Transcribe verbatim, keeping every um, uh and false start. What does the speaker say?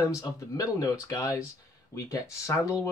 terms of the middle notes, guys, we get sandalwood.